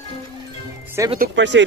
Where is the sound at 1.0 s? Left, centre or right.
Right.